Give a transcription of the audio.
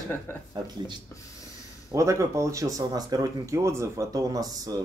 Отлично. Вот такой получился у нас коротенький отзыв, а то у нас